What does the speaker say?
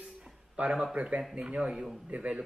Para ma-prevent ninyo yung development.